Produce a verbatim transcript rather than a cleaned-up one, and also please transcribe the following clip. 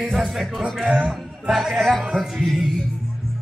Zase klukem, tak jako dřív.